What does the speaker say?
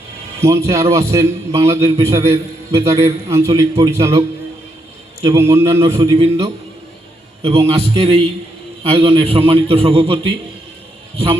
মঞ্চে আরও আছেন বাংলাদেশ বেতারের আঞ্চলিক পরিচালক এবং অন্যান্য সুধীবৃন্দ এবং আজকের এই আয়োজনের সম্মানিত সভাপতি। সামনে।